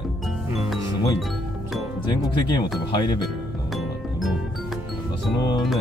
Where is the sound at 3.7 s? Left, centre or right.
Centre.